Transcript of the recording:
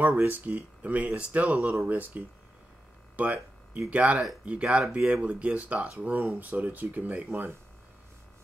Risky. I mean, it's still a little risky, but you gotta be able to give stocks room so that you can make money.